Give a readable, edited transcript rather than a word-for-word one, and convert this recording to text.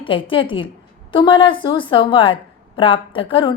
त्याच्यातील तुम्हाला सुसंवाद प्राप्त करून.